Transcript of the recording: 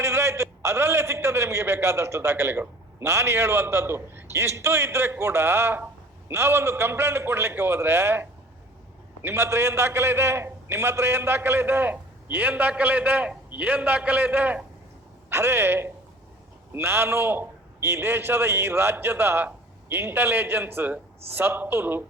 ಆಯ್ತು, ಅದರಲ್ಲೇ ಸಿಗ್ತದೆ ನಿಮಗೆ ಬೇಕಾದಷ್ಟು ದಾಖಲೆಗಳು. ನಾನು ಹೇಳುವಂತದ್ದು ಇಷ್ಟು ಇದ್ರೆ ಕೂಡ ನಾವೊಂದು ಕಂಪ್ಲೇಂಟ್ ಕೊಡ್ಲಿಕ್ಕೆ ಹೋದ್ರೆ ನಿಮ್ಮ ಹತ್ರ ಏನ್ ದಾಖಲೆ ಇದೆ, ನಿಮ್ಮ ಹತ್ರ ಏನ್ ದಾಖಲೆ ಇದೆ, ಏನ್ ದಾಖಲೆ ಇದೆ, ಏನ್ ದಾಖಲೆ ಇದೆ? ಅರೆ, ನಾನು ಈ ದೇಶದ ಈ ರಾಜ್ಯದ ಇಂಟೆಲಿಜೆನ್ಸ್ ಸತ್ತರು.